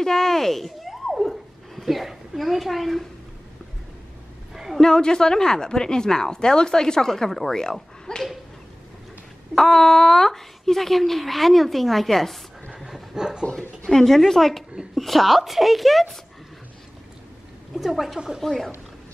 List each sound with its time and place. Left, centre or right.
0.0 s speech: centre
4.7 s a woman's voice: centre
9.6 s speech: centre
12.7 s a sound: centre
13.8 s a woman's voice: centre
17.7 s speech: centre
18.4 s a woman's voice: centre